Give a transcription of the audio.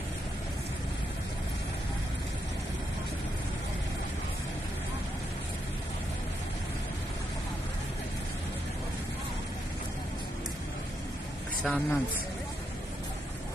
20 անց։